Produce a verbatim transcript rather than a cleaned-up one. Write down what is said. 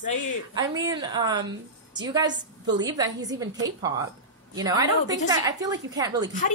Right. I mean, um, do you guys believe that he's even K-pop? You know, I, I don't think that. I feel like you can't really. How do